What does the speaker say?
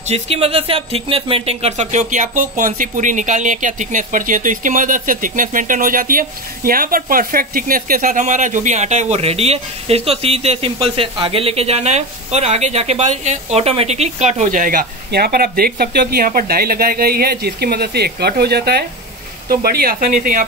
जिसकी मदद से आप थिकनेस मेंटेन कर सकते हो कि आपको कौन सी पूरी निकालनी है, क्या थिकनेस पर चाहिए। तो इसकी मदद से थिकनेस मेंटेन हो जाती है। यहाँ पर परफेक्ट थिकनेस के साथ हमारा जो भी आटा है वो रेडी है। इसको सीधे सिंपल से आगे लेके जाना है और आगे जाके बाद ऑटोमेटिकली कट हो जाएगा। यहाँ पर आप देख सकते हो कि यहाँ पर डाई लगाई गई है जिसकी मदद से ये कट हो जाता है। तो बड़ी आसानी से यहाँ।